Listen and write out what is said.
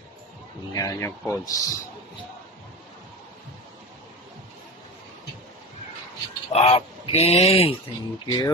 Inganyo Falls. Okay, thank you.